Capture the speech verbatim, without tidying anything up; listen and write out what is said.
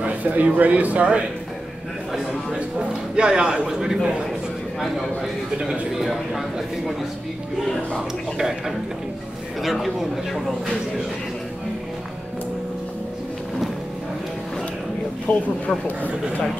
So are you ready to start? Are you ready? Yeah, yeah, I was waiting for you. I know, I, it's gonna be, uh, I think when you speak, people will come. Okay, I can. But there are people in the corner over there too. We have Pulver Purple for the type.